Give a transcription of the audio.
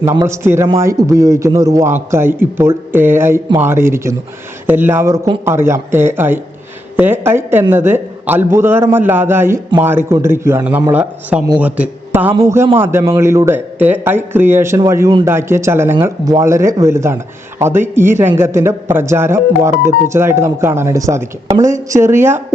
നമ്മൾ സ്ഥിരമായി ഉപയോഗിക്കുന്ന ഒരു വാക്കായി ഇപ്പോൾ AI മാറിയിരിക്കുന്നു. എല്ലാവർക്കും അറിയാം AI. AI എന്നത് അത്ഭുതകരമല്ലാതായി മാറിക്കൊണ്ടിരിക്കുകയാണ് നമ്മളെ സമൂഹത്തിൽ. സാമൂഹ്യ മാധ്യമങ്ങളിലൂടെ AI creation വഴി ഉണ്ടാക്കിയ ചലനങ്ങൾ വളരെ വലുതാണ്. അത് ഈ രംഗത്തിന്റെ പ്രചാരം വർദ്ധിപ്പിച്ചതായിട്ട് നമുക്ക് കാണാനായിട്ട് സാധിക്കും. നമ്മൾ ചെറിയ